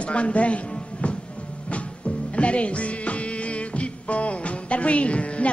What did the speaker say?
One thing, and that is that we never.